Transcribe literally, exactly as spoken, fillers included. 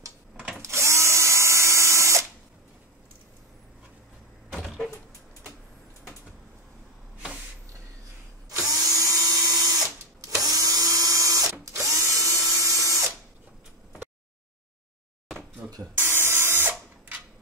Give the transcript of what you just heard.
이렇게.